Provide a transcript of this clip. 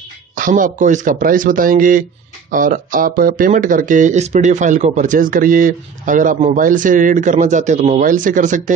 हम आपको इसका प्राइस बताएंगे और आप पेमेंट करके इस PDF file को परचेज़ करिए। अगर आप मोबाइल से रीड करना चाहते हैं तो मोबाइल से कर सकते हैं।